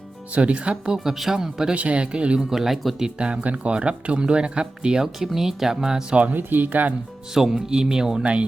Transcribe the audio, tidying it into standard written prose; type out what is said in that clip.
สวัสดีครับพบกับช่องปโตแชร์ก็อย่าลืมกดไลค์กดติดตามกันก่อนรับชมด้วยนะครับ เดี๋ยวคลิปนี้จะมาสอนวิธีการส่งอีเมลใน